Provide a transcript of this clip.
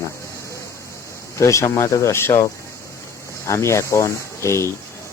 না। তো সম্মানিত দর্শক, আমি এখন এই